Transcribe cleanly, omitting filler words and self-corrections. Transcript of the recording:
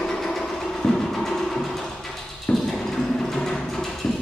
(no speech)